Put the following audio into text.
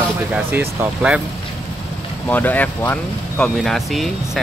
Modifikasi stop lamp mode F1 kombinasi.